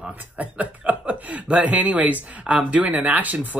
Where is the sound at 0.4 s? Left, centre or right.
Right.